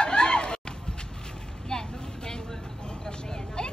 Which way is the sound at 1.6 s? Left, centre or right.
Centre.